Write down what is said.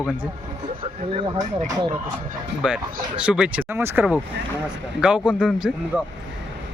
दोघांचं? बर, शुभेच्छा. नमस्कार भाऊ. नमस्कार. गाव कोणतं तुमचं? उमगाव.